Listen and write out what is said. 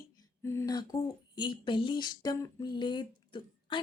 నాకు ఈ పెళ్ళి ఇష్టం లేదు.